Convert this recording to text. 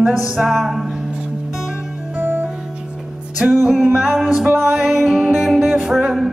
The sand to man's blind indifference.